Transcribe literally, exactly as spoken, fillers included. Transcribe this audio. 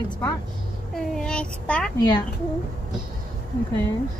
Spot? Nice spot. Yeah. Okay.